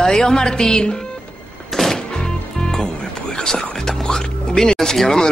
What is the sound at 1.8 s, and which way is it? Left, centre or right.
Music, centre.